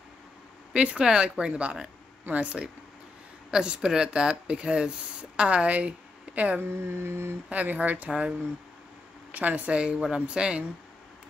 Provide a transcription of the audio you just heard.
Basically, I like wearing the bonnet when I sleep. Let's just put it at that because I am having a hard time trying to say what I'm saying.